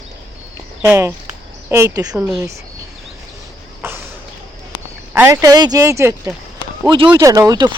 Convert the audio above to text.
হ্যাঁ এই তো সুন্দর হয়েছে। আর একটা এই যে একটা, ওই যে ওইটা না, ওইটা।